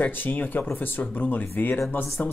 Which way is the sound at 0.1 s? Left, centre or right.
Left.